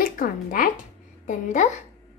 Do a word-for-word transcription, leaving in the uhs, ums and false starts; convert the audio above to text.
Click on that, then the